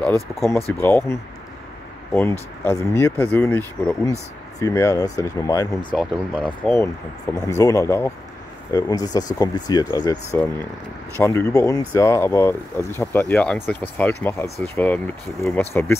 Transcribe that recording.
Alles bekommen, was sie brauchen. Und also mir persönlich oder uns vielmehr, ne, ist ja nicht nur mein Hund, ist ja auch der Hund meiner Frau und von meinem Sohn halt auch, uns ist das zu kompliziert. Also jetzt Schande über uns, ja, aber also ich habe da eher Angst, dass ich was falsch mache, als dass ich mit irgendwas verbisse.